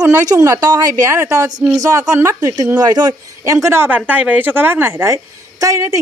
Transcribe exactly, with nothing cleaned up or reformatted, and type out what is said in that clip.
Nói chung là to hay bé là to do con mắt tùy từng người thôi. Em cứ đo bàn tay vào đây cho các bác này đấy. Cây đấy.